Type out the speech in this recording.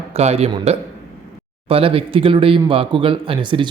കാര്യമുണ്ട്. പല വ്യക്തികളുടെയും വാക്കുകൾ അനുസരിച്ചു.